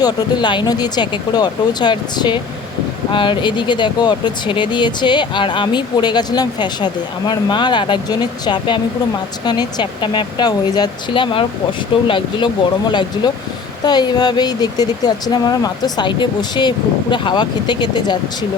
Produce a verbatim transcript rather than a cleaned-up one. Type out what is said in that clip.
অটোতে লাইনও দিয়েছে, এক এক করে অটোও ছাড়ছে। আর এদিকে দেখো অটো ছেড়ে দিয়েছে, আর আমি পড়ে গেছিলাম ফ্যাসাদে। আমার মা আর আরেকজনের চাপে আমি পুরো মাঝখানে চ্যাপটা ম্যাপটা হয়ে যাচ্ছিলাম, আর কষ্টও লাগছিলো, গরমও লাগছিলো। তা এইভাবেই দেখতে দেখতে যাচ্ছিলাম। আমার মা তো সাইডে বসে ফুরফুরে হাওয়া খেতে খেতে যাচ্ছিলো।